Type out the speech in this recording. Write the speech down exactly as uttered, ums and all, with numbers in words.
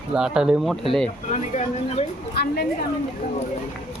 लाटा लय मोठले. आणले मी.